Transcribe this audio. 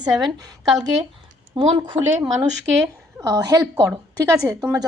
7, কালকে মন খুলে মানুষকে হেল্প করো, ঠিক আছে? তোমরা।